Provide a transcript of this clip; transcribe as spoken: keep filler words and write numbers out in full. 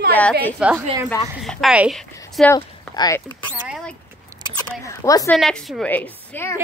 Yeah, FIFA. There and back. All right. So, all right. Can I like? What's the next race?